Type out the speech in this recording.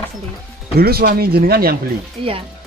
Asli. Dulu suami jenengan yang beli? Iya.